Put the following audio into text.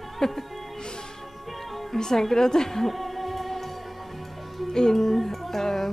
Wir sind gerade in.